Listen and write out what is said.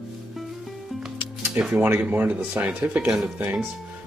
If you want to get more into the scientific end of things,